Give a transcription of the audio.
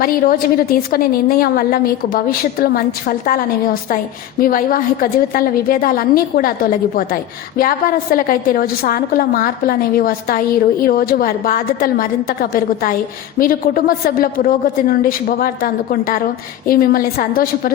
మరి ఈ రోజు మీరు తీసుకునే నిర్ణయం వల్ల మీకు భవిష్యత్తులో మంచి ఫలితాలు అనేవి వస్తాయి. మీ వైవాహిక జీవితంలో విభేదాలన్నీ కూడా తొలగిపోతాయి. వ్యాపారస్తులకైతే రోజు సానుకూల మార్పులు అనేవి వస్తాయి. ఈ రోజు వారి బాధ్యతలు మరింతగా పెరుగుతాయి. మీరు కుటుంబ సభ్యుల పురోగతి నుండి శుభవార్త అందుకుంటారు. ఇవి మిమ్మల్ని సంతోషపరుస్తాయి.